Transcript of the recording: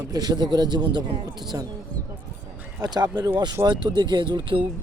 বিয়ে শাদী করে জীবনযাপন করতে চান। করতে চাই। আচ্ছা, আপনার এই অসহায়ত্ব দেখে যদি কেউ